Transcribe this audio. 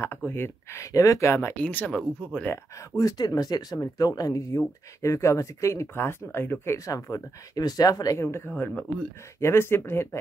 At gå hen. Jeg vil gøre mig ensom og upopulær. Udstille mig selv som en klovn og en idiot. Jeg vil gøre mig til grin i pressen og i lokalsamfundet. Jeg vil sørge for, at der ikke er nogen, der kan holde mig ud. Jeg vil simpelthen.